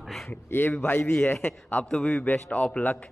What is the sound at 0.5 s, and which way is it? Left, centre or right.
A man's voice, left.